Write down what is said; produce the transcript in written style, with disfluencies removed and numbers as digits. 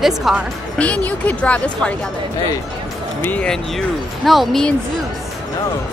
This car. Me and you could drive this car together. Hey, me and you. No, me and Zeus. No.